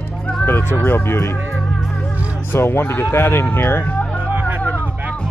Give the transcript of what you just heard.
But it's a real beauty. So I wanted to get that in here.